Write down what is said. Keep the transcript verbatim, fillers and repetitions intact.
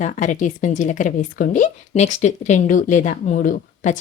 అర tea spoon జీలకర్ర వేసుకోండి. నెక్స్ట్ రెండు లేదా మూడు పచ్చి.